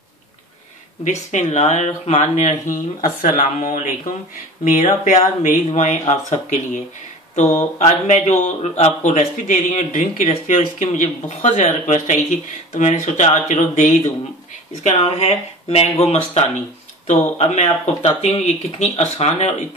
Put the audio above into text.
बिस्मिल्लाहिर्रहमानिर्रहीम। अस्सलामुअलैकुम। मेरा प्यार मेरी दुआएं आप सबके लिए। तो आज मैं जो आपको रेसिपी दे रही हूँ ड्रिंक की रेसिपी, और इसकी मुझे बहुत ज़्यादा रिक्वेस्ट आई थी तो मैंने सोचा आज चलो दे ही दूँ। इसका नाम है मैंगो मस्तानी। तो अब मैं आपको बताती हूँ ये कितनी आसान है और।